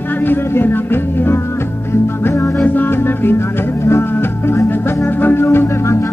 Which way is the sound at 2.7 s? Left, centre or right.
Left.